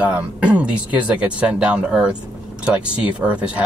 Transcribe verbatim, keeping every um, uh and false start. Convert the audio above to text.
Um, these kids that get sent down to Earth to like see if Earth is